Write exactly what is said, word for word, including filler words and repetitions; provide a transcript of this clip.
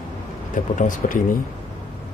Kita potong seperti ini.